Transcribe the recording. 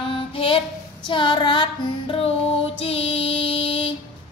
เพชรชรัตรูจี